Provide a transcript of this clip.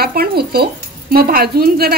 पण होतो. मग भाजून जर